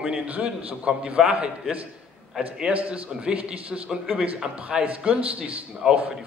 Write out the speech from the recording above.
Um in den Süden zu kommen. Die Wahrheit ist, als erstes und wichtigstes und übrigens am preisgünstigsten auch für die